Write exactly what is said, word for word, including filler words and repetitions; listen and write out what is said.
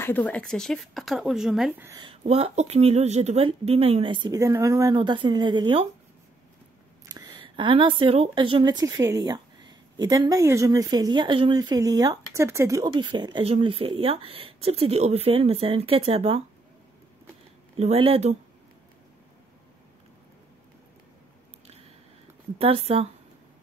وأكتشف، أقرأ الجمل وأكمل الجدول بما يناسب. إذا عنوان درسنا لهذا اليوم عناصر الجملة الفعلية. إذا ما هي الجملة الفعلية؟ الجملة الفعلية تبتدئ بفعل. الجملة الفعلية تبتدئ بفعل، مثلا كتب الولد الدرس.